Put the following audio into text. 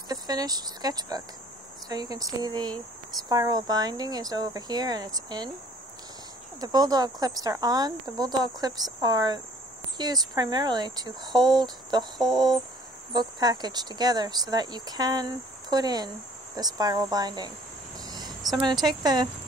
The finished sketchbook. So you can see the spiral binding is over here and it's in. The bulldog clips are on. The bulldog clips are used primarily to hold the whole book package together so that you can put in the spiral binding. So I'm going to take the